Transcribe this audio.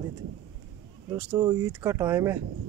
दोस्तों, ईद का टाइम है।